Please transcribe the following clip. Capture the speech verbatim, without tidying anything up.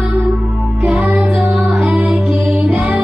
数えきれ。